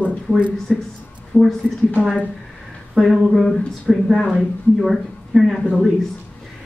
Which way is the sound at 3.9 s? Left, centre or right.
Centre.